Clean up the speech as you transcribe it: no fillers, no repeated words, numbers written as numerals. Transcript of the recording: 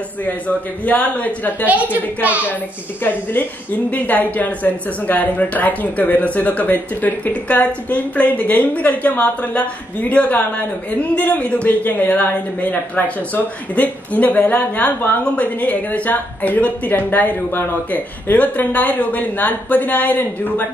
Guys, okay, VR വെച്ചിട്ട് അത്യാവശ്യം കിടുക്കായിട്ടാണ്, കിടുക്കായിട്ട് ഇതിൽ ഇൻബിൽഡ് ആയിട്ടാണ് സെൻസസും കാര്യങ്ങളും ട്രാക്കിംഗ് ഒക്കെ വരുന്നത്. സോ ഇതൊക്കെ വെച്ചിട്ട് ഒരു കിടുക്കാച്ച് ഗെയിം പ്ലേ ഉണ്ട്. ഗെയിം കളിക്കാൻ മാത്രമല്ല, വീഡിയോ കാണാനും എന്തിനും ഇത് ഉപയോഗിക്കാൻ കഴിയും. അതാണ് ഇതിന്റെ main attraction. So ഇതിന്റെ വില ഞാൻ വാങ്ങുമ്പോൾ ഇതിന് ഏകദേശം 72,000 രൂപയാണ്. ഓക്കെ, 72,000 രൂപയിൽ 40,000 രൂപ.